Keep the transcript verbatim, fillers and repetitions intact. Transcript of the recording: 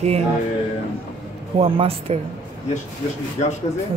הוא המאסטר. יש, יש מפגש כזה.